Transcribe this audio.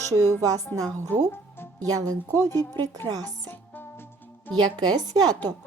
Запрошую вас на гру "Ялинкові прикраси". Яке свято?